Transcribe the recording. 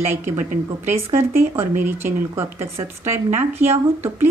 Like के button को press कर दे और मेरे चैनल को अब तक सब्सक्राइब ना किया हो तो प्लीज।